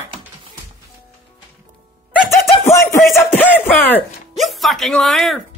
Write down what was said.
It's just a blank piece of paper! You fucking liar!